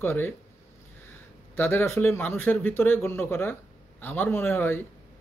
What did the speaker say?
করে, তাদের আসলে মানুষের ভিতরে গণ্য করা আমার মনে হয়।